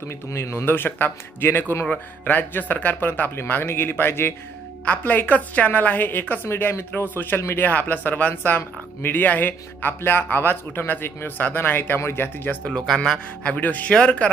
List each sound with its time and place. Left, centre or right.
0.3 s speech: left
0.5 s speech: left
4.9 s speech: left
13.4 s speech: left
13.9 s speech: centre